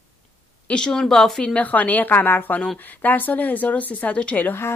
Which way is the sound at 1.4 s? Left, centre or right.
Centre.